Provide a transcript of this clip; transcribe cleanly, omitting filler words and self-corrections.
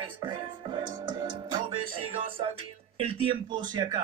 El tiempo se acaba.